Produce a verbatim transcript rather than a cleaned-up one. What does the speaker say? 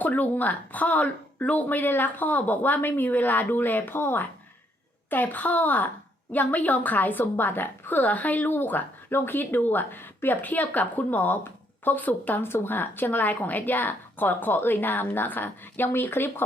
คุณลุงอ่ะ พ่อลูกไม่ได้รักพ่อบอกว่าไม่มีเวลาดูแลพ่ออ่ะ แต่พ่ออ่ะยังไม่ยอมขายสมบัติอ่ะ เพื่อให้ลูกอ่ะ ลองคิดดูอ่ะ เปรียบเทียบกับคุณหมอพบสุขตังสุหะ เชียงรายของแอดย่าขอขอเอ่ยนามนะคะ ยังมีคลิปของ